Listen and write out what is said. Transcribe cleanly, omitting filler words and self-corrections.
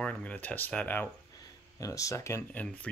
And I'm going to test that out in a second. And for